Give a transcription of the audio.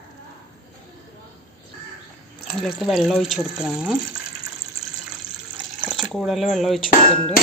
ഇതിലേക്ക് വെള്ളം ഒഴിച്ച് കൊടുക്കണം. കുറച്ച് കൂടുതൽ വെള്ളം ഒഴിച്ച് കൊടുത്തിട്ടുണ്ട്.